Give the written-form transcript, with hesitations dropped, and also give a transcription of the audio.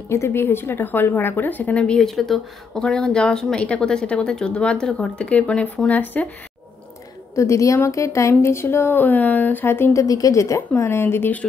এতে বিয়ে হয়েছিল, একটা হল ভাড়া করে সেখানে বিয়ে হয়েছিল। তো ওখানে যখন যাওয়ার সময় এটা কোথায় সেটা কোথায় 14 বার ধরে ঘর থেকে মানে ফোন আসছে। তো দিদি আমাকে টাইম দিয়েছিল 3:30টার দিকে যেতে, মানে দিদির।